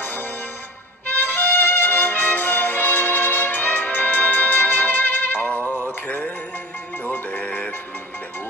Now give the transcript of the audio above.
明けの出船を。